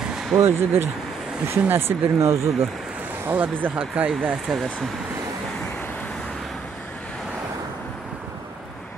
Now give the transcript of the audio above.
Bu özü bir düşünməsi bir mövzudur. Allah bizi haqqa hidayət eləsin.